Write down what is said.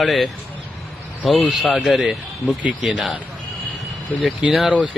ભવસાગરે મૂકી કિનાર. તો જે કિનારો છે.